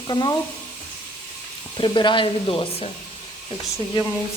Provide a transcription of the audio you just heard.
Канал прибирає відоси, якщо є мусор.